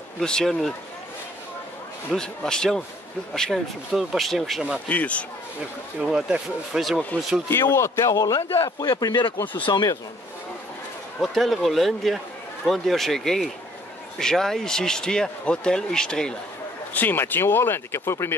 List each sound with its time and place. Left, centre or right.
0.2 s speech: centre
2.1 s speech: centre
4.8 s speech: centre
5.9 s speech: centre
7.4 s speech: left
8.1 s speech: left
11.1 s speech: centre
16.9 s speech: left